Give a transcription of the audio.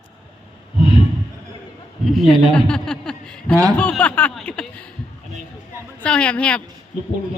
เมียแล้ว ฮะ ผู้บาก เศร้าแหบแหบ ลูกปูลูก